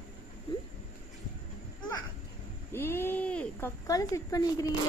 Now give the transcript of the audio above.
A கக்கால set பண்ணிக்கிறீங்களே.